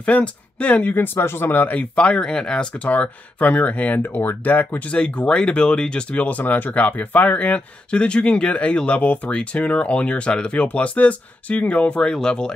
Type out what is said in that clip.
Defense, then you can special summon out a Fire Ant Ascator from your hand or deck, which is a great ability just to be able to summon out your copy of Fire Ant so that you can get a level 3 tuner on your side of the field plus this, so you can go for a level